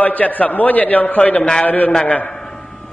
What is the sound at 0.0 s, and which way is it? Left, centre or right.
A man's voice, left.